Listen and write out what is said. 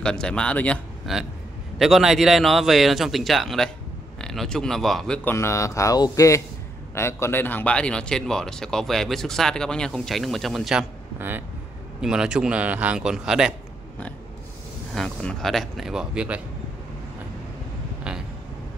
Cần giải mã thôi nhá. Đấy. Thế con này thì đây nó về trong tình trạng đây. Đấy, nói chung là vỏ viết còn khá ok. Đấy, còn đây là hàng bãi thì nó trên vỏ nó sẽ có về vết xước sát đấy các bác nhá, không tránh được 100%. Đấy. Nhưng mà nói chung là hàng còn khá đẹp. Đấy. Hàng còn khá đẹp này, vỏ viết đây. Đấy.